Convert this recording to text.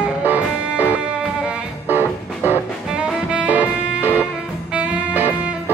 (no speech)